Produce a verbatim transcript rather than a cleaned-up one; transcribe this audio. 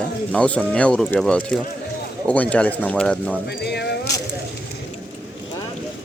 નવસો નેવું રૂપિયા ભાવ થયો. ઓગણચાલીસ નંબર આજનો.